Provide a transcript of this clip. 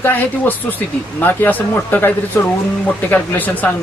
काय आहे ती वस्तुस्थिती, ना की असं मोठं काहीतरी चढवून मोठे कॅल्क्युलेशन सांगणं.